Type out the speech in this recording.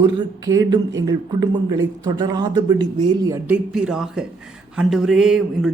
ஒரு கேடும் எங்கள் குடும்பங்களை தொடராதபடி வேலி அடைப்பீராக. ஆண்டவரே, எங்கள்.